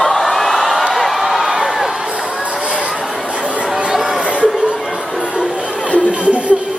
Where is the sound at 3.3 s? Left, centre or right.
Right.